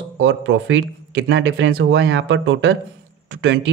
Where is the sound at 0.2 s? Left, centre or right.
Right.